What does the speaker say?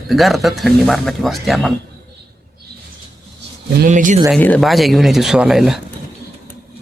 घरात थंडी मारण्याची वाजते आम्हाला. मम्मी जिथं जायची तिथं भाज्या घेऊन येते सोलायला.